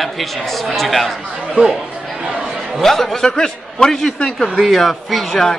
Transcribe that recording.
Have patience for 2000. Cool. Well, so Chris, what did you think of the Figeac